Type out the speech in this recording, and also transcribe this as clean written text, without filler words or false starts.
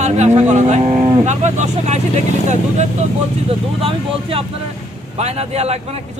পারবে আশা করা যায়। তারপর দর্শক আইসি দেখে নিতে হয়। দুধের তো বলছি তো, দুধ আমি বলছি আপনারা বায়না দেওয়া লাগবে না কিছু।